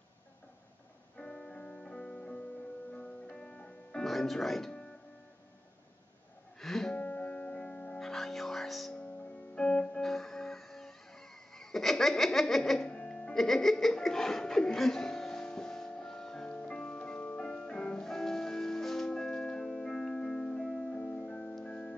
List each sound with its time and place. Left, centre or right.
1.1 s music: centre
4.0 s speech: centre
6.6 s music: centre
7.0 s music: left
8.0 s music: centre
8.9 s music: left; by 12.8 s centre
12.8 s music: centre